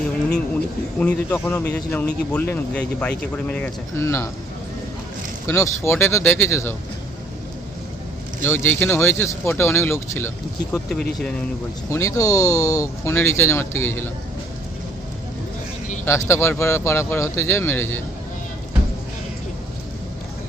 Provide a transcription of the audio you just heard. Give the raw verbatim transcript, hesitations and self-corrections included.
উনি উনি উনি তো তখনও বেঁচে ছিলেন, উনি কি বললেন যে বাইকে করে মেরে গেছে? না, কোনো স্পটে তো দেখেছে সব, যে- যেখানে হয়েছে স্পটে অনেক লোক ছিল। কি করতে বেরিয়েছিলেন উনি বলছেন? উনি তো ফোনে রিচার্জ মারতে গিয়েছিল, রাস্তা পার পারা পারাপার হতে যেয়ে মেরেছে।